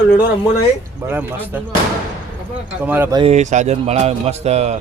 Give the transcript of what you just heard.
Ludo રમવો નહીં. બરાબર મસ્ત. તમારા ભાઈ સાજન બનાવે મસ્ત.